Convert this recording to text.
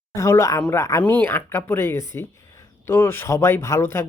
হলো আমি আটকা পড়ে গেছি। তো সবাই ভালো থাকবে।